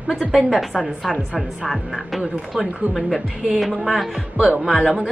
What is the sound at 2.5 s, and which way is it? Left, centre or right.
Speech, centre.